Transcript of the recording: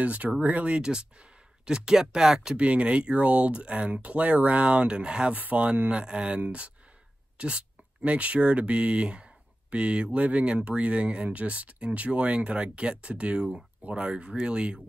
Is to really just get back to being an 8-year-old and play around and have fun and just make sure to be living and breathing and just enjoying that I get to do what I really